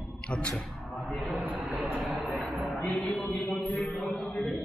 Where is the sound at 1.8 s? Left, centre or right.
Centre.